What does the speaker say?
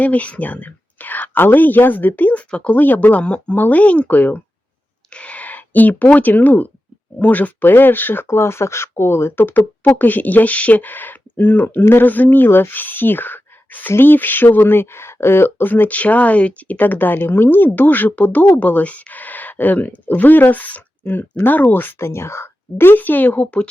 Весняне. Але я з дитинства, коли я була маленькою, і потім, ну, може, в перших класах школи, тобто поки я ще, ну, не розуміла всіх слів, що вони означають і так далі, мені дуже подобалось вираз "на розстанях". Десь я його